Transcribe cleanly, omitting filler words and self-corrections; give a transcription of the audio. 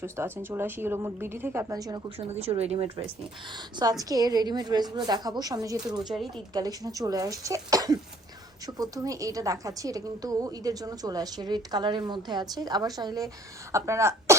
সুস্থ আছেন। চলে আসি yellow mood BD থেকে আপনাদের জন্য খুব সুন্দর কিছু রেডিমেড ড্রেস নিয়ে। সো আজকে রেডিমেড ড্রেসগুলো দেখাবো। সামনে যেহেতু রোজার ঈদ, ঈদ কালেকশনে চলে আসছে। সো প্রথমে এইটা দেখাচ্ছি, এটা কিন্তু ঈদের জন্য চলে আসছে, রেড কালারের মধ্যে আছে। আবার চাইলে আপনারা